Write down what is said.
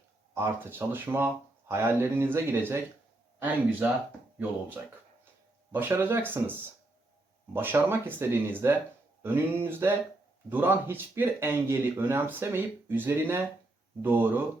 artı çalışma hayallerinize gidecek en güzel yol olacak. Başaracaksınız. Başarmak istediğinizde önünüzde duran hiçbir engeli önemsemeyip üzerine doğru.